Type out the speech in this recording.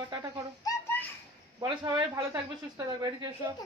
Tata করো, বলো সবাই ভালো থাকবে, সুস্থ থাকবে। এদিকে এসো।